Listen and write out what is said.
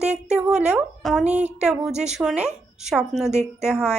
দেখতে হলেও অনেকটা বুঝে শুনে স্বপ্ন দেখতে হয়।